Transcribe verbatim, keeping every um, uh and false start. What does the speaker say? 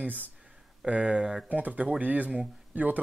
é, contra terrorismo e outras.